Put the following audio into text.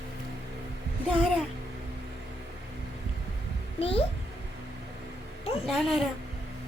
ഇതാരാ? നീ. ഞാനാരാ?